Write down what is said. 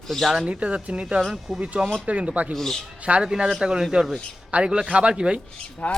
তো যারা নিতে যাচ্ছেন নিতে পারবেন, খুবই চমৎকার কিন্তু পাখিগুলো, 3500 টাকা করে নিতে পারবে। আর এগুলো খাবার কি ভাই?